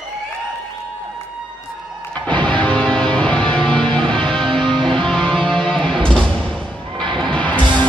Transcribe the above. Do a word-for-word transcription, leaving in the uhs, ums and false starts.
(no speech)